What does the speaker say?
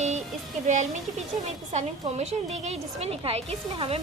इसके Realme के पीछे हमें इतनी सारी इन्फॉर्मेशन दी गई जिसमें लिखा है कि इसमें हमें।